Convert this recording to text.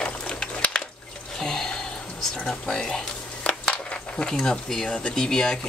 Okay, we'll start off by hooking up the DVI